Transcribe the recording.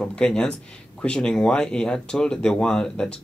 From Kenyans, questioning why he had told the world that.